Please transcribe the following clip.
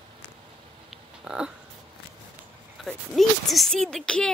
I need to see the camera.